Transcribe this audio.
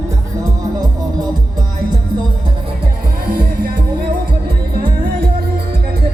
นักต่อโลกพอวุ่นวายสับสน จากบ้านเมียเก่าแมวคนใหม่มายนก็คือ